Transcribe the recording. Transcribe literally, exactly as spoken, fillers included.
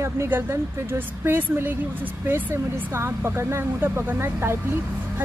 अपनी गर्दन, फिर जो स्पेस मिलेगी उस स्पेस से मुझे इसका हाथ पकड़ना है, अंगूठा पकड़ना है टाइटली।